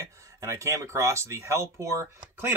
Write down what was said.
And I came across the Helpor Clean.